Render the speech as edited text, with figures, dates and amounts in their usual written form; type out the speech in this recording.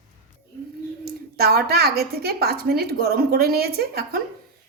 তাওয়াটা আগে থেকে 5 মিনিট গরম করে নিয়েছি। এখন।